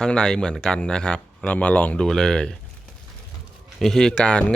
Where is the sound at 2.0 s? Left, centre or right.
Centre.